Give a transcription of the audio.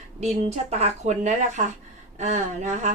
ดินชะตาคนนั่นแหละค่ะ นะคะ